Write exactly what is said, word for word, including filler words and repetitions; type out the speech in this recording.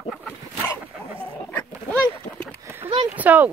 Come on. Come on. So.